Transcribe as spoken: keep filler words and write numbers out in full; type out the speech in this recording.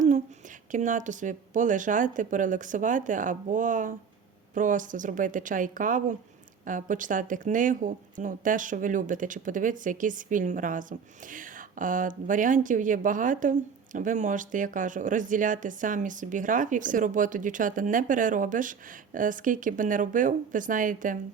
Кімнату собі полежати, порелаксувати або просто зробити чай, каву, почитати книгу, ну, те, що ви любите, чи подивитися якийсь фільм разом. Варіантів є багато. Ви можете, я кажу, розділяти самі собі графік. Всю роботу, дівчата, не переробиш, скільки би не робив, ви знаєте.